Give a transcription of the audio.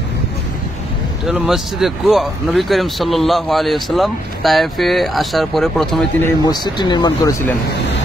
এটা হলো মসজিদে কুয়া। নবী করিম সাল্লাল্লাহু আলাইহি ওয়াসাল্লাম তায়েফে আসার পরে প্রথমে তিনি এই মসজিদটি নির্মাণ করেছিলেন।